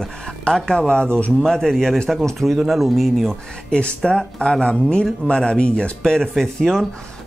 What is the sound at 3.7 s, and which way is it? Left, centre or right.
A man's voice, centre.